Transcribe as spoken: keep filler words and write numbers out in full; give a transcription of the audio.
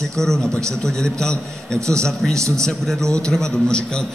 Korun. A pak se to dědy ptal, jak to zatmění slunce bude dlouho trvat. On mu říkal,